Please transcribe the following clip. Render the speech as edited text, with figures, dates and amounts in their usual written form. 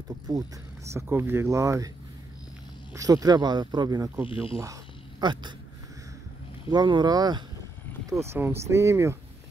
Put sa koblje glavi. Što treba da probi na koblju glavu. Eto. Uglavnom, raja, to sam vam snimio.